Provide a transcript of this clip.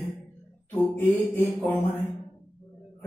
तो ए ए कॉमन है।